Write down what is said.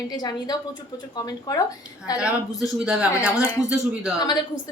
জানিয়ে দাও, প্রচুর প্রচুর কমেন্ট করো। হ্যাঁ, তাহলে আমার বুঝতে সুবিধা হবে, আমাদের খুঁজতে সুবিধা হবে। আমাদের খুঁজতে।